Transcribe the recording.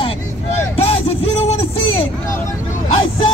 Guys, if you don't want to see it, I said.